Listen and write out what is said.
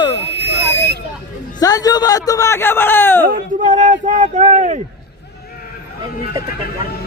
संजू भाऊ, तुम आगे बढ़ो. हम तुम्हारे साथ हैं.